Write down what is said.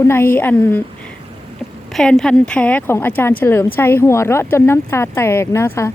ในอัน แฟนพันธุ์แท้ของอาจารย์เฉลิมชัยหัวเราะจนน้ำตาแตกนะคะ